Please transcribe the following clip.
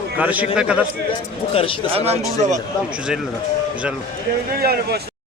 Karışık ne kadar? Bu karışık da sana 350 lira. 350 lira. Güzel.